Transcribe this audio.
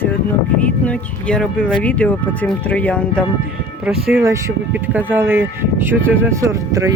Все одно квітнуть. Я робила відео по цим трояндам, просила, щоб ви підказали, що це за сорт троянд.